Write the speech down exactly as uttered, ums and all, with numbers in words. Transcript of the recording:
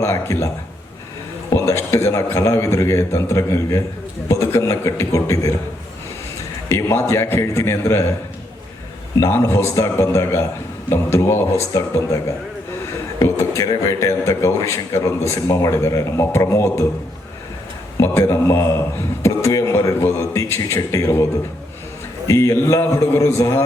ಹಾಕಿಲ್ಲ. ಒಂದಷ್ಟು ಜನ ಕಲಾವಿದರಿಗೆ, ತಂತ್ರಜ್ಞರಿಗೆ ಬದುಕನ್ನು ಕಟ್ಟಿಕೊಟ್ಟಿದ್ದೀರ. ಈ ಮಾತು ಯಾಕೆ ಹೇಳ್ತೀನಿ ಅಂದರೆ, ನಾನು ಹೊಸದಾಗಿ ಬಂದಾಗ, ನಮ್ಮ ಧ್ರುವ ಹೊಸದಾಗಿ ಬಂದಾಗ, ಇವತ್ತು ಕೆರೆ ಬೇಟೆ ಅಂತ ಗೌರಿಶಂಕರ್ ಒಂದು ಸಿನಿಮಾ ಮಾಡಿದ್ದಾರೆ. ನಮ್ಮ ಪ್ರಮೋದ್ ಮತ್ತು ನಮ್ಮ ಪೃಥ್ವಿ ಅಂಬರ್ ಇರ್ಬೋದು, ದೀಕ್ಷಿತ್ ಶೆಟ್ಟಿ ಇರ್ಬೋದು, ಈ ಎಲ್ಲ ಹುಡುಗರು ಸಹ.